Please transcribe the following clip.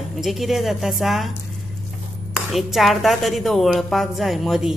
म्हणजे कितें जाता सांग, एक चारदां तरी धवळपाक जाय मदीं.